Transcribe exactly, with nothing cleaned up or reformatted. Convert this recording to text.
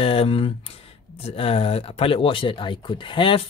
Um, uh, pilot watch that I could have.